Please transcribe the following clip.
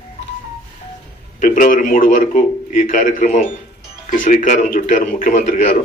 ఫిబ్రవరి 3 వరకు ఈ కార్యక్రమంకి శ్రీకారం చుట్టారు ముఖ్యమంత్రి గారు.